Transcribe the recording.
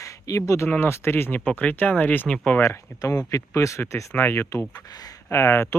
І буду наносити різні покриття на різні поверхні. Тому підписуйтесь на YouTube. Тут.